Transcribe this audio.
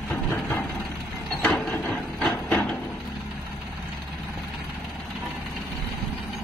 (no speech)